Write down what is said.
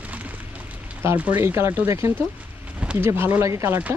তারপরে এই কালারটাও দেখেন তো কি যে ভালো লাগে কালারটা।